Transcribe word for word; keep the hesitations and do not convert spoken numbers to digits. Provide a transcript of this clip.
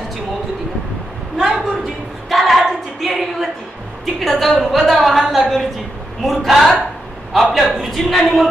मौत होती का? नाही गुरुजी, काल आजीची तेरवी होती, तिकडे जाऊन वदावा हाणला गुरुजी. मूर्खा, आपल्या गुरुजींना निमंत्रण.